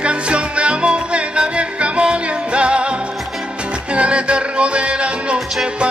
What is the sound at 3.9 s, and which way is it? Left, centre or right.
Music, right.